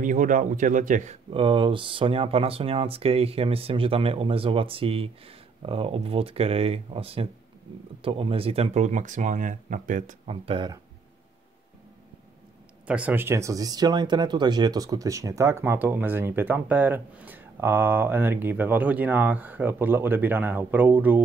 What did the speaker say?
Výhoda u těchto těch Panasoňáckých je, myslím, že tam je omezovací obvod, který vlastně to omezí ten proud maximálně na 5 A. Tak jsem ještě něco zjistil na internetu, takže je to skutečně tak, má to omezení 5 A a energii ve watthodinách podle odebíraného proudu.